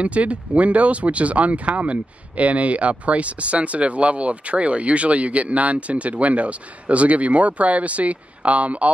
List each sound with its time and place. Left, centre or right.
0.0 s speech: right